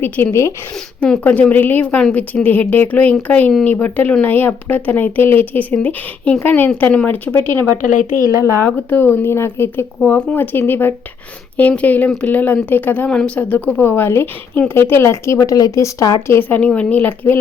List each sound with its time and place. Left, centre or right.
0.0 s speech: left
0.9 s speech: centre
13.1 s speech: centre; by 15.4 s left
15.4 s a woman's voice: left
16.4 s speech: left